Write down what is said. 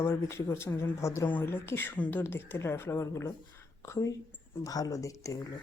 বিক্রি করছেন একজন ভদ্র মহিলা। কি সুন্দর দেখতে ড্রাই ফ্লাওয়ার গুলো, খুবই ভালো দেখতে এগুলো।